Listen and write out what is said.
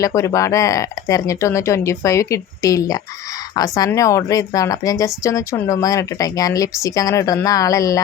ഒരുപാട് തിരഞ്ഞിട്ടൊന്നും 25 കിട്ടിയില്ല. അവസാനം ഞാൻ ഓർഡർ ചെയ്തതാണ്. അപ്പോൾ ഞാൻ ജസ്റ്റ് ഒന്ന് ചുണ്ടുമ്പോൾ അങ്ങനെ ഇട്ടിട്ടെ. ഞാൻ ലിപ്സ്റ്റിക്ക് അങ്ങനെ ഇടുന്ന ആളല്ല.